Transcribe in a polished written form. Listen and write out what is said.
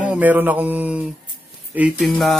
Meron akong 18 na.